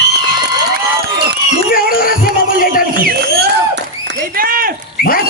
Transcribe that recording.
నువ్వెవడు రాష్ట్రం మమ్మల్ని చేయడానికి? మాకు.